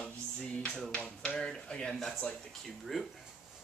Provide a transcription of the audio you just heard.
Of z to the 1/3. Again, that's like the cube root.